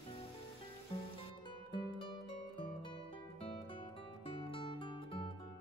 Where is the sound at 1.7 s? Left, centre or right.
Centre.